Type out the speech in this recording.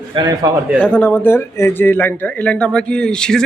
এখানে পাওয়ার দেওয়া। এখন আমাদের এই যে লাইনটা, এই লাইনটা আমরা কি সিরিজে